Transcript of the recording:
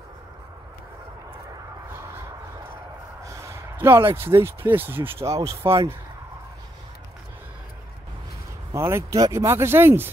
It's not like these places used to always find I like dirty magazines.